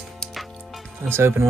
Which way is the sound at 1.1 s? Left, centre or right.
Right.